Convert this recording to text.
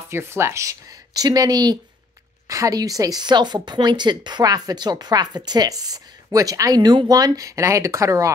Your flesh. Too many, how do you say, self-appointed prophets or prophetess, which I knew one and I had to cut her off.